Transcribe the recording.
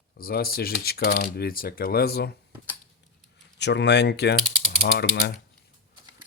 Застіжечка, дивіться, яке лезо. Чорненьке, гарне.